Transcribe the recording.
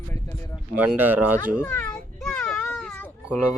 మండ రాజు. కుల.